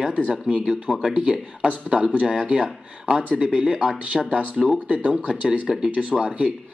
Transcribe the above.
ते जख्मियें गी उत्थुआं कड्ढियै अस्पताल पुजाया गेआ। हादसे दे बेल्लै 8 शा 10 लोक ते द'ऊं खच्चर इस गड्डी च सोआर हे।